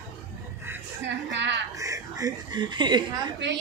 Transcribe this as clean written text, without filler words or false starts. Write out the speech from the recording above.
हम।